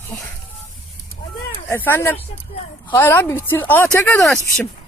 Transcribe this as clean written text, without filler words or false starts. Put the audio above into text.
Efendim. Hayır abi, bitir. Aa, tekrardan açmışım.